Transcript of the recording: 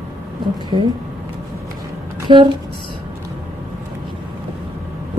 Okay، كرت.